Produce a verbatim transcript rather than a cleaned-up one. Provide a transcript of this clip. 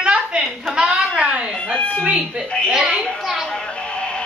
Nothing. Come on, Ryan. Let's sweep it. Ready?